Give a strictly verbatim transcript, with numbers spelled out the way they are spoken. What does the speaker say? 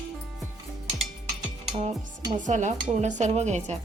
हा मसाला पूर्ण सर्व घ्यायचा.